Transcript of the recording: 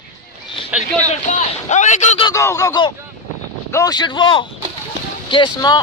Let's go, je vais le faire! Ah oui, go, go, go, go, go! Go, je te voir! Quasiment.